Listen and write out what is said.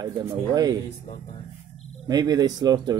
Them away. Maybe they slaughter.